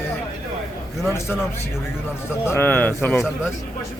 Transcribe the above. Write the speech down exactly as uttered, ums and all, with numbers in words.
Yunanistan hamsisi geliyor Yunanistan'dan. Yunanistan Ha, tamam. Serbest.